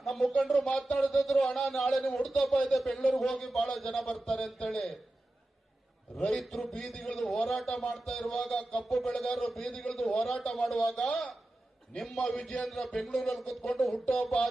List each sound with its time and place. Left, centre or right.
0.0 s a sound: centre
0.3 s a man's voice: centre
6.1 s a man's voice: centre